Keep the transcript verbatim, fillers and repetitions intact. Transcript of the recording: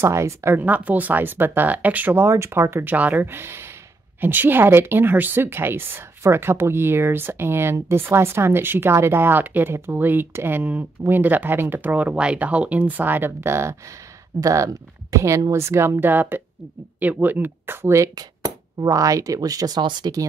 Size, or not full size, but the extra large Parker Jotter. And she had it in her suitcase for a couple years, and this last time that she got it out, it had leaked, and we ended up having to throw it away. The whole inside of the, the pen was gummed up. It wouldn't click right. It was just all sticky.